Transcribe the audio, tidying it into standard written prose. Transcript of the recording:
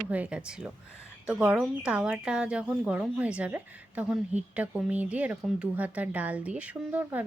হয়ে গেছিলো। তো গরম তাওয়াটা যখন গরম হয়ে যাবে তখন হিটটা কমিয়ে দিয়ে এরকম দু হাতা ডাল দিয়ে সুন্দরভাবে।